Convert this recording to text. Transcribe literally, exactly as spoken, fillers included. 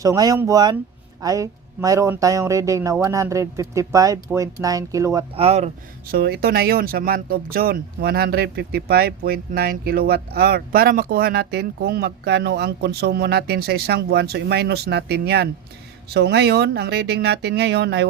So ngayong buwan ay mayroon tayong reading na one hundred fifty-five point nine kilowatt hour. So ito na yon sa month of June, one hundred fifty-five point nine kilowatt hour. Para makuha natin kung magkano ang konsumo natin sa isang buwan, so i-minus natin yan. So ngayon, ang reading natin ngayon ay